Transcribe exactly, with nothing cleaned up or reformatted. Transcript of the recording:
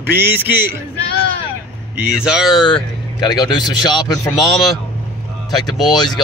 Biscuit. What's up? Yes, sir. Gotta go do some shopping for Mama. Take the boys, go.